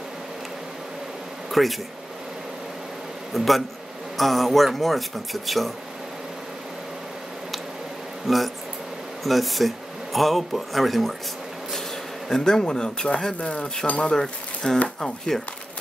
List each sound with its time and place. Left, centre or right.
1.5 s speech: centre
3.3 s speech: centre
8.3 s speech: centre
12.3 s speech: centre; by 14.1 s left
14.1 s speech: centre